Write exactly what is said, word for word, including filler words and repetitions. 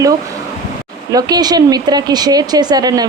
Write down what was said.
Location మిత్రకి share చేశారన్న.